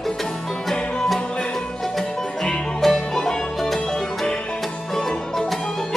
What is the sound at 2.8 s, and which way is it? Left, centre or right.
Music, centre.